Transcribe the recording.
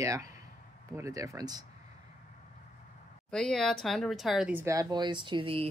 Yeah, what a difference. But yeah, time to retire these bad boys to the